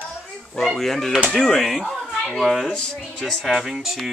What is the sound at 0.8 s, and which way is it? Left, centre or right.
Speech, centre.